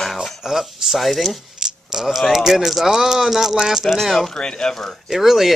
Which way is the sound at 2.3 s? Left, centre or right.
Centre.